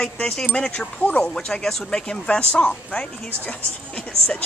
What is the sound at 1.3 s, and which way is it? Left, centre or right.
Speech, centre.